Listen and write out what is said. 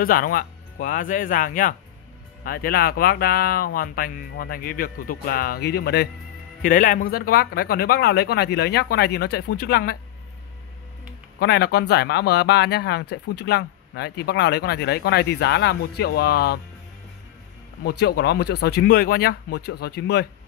Đơn giản không ạ? Quá dễ dàng nhá. Đấy, thế là các bác đã hoàn thành cái việc thủ tục là ghi đĩa MD. Thì đấy là em hướng dẫn các bác. Đấy, còn nếu bác nào lấy con này thì lấy nhá. Con này thì nó chạy full chức năng đấy. Con này là con giải mã MA3 nhá, hàng chạy full chức năng. Đấy, thì bác nào lấy con này thì lấy. Con này thì giá là 1 triệu, 1 triệu của nó 1 triệu 690 các bác nhá, 1 triệu 690.